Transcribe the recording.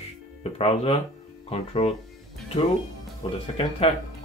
The browser, Control 2 for the second tab.